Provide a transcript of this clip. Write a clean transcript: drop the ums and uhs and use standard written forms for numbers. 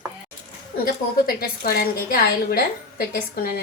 ఇంకా పోపు పెట్టేసుకోవడానికి అయితే ఆయిల్ కూడా పెట్టేసుకున్నాను.